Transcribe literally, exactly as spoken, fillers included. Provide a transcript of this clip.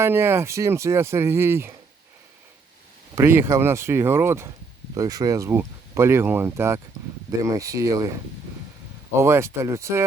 Всім, це я Сергій. Приїхав на свій город, той, що я зву полігон, так, де ми сіяли овес та люцерну.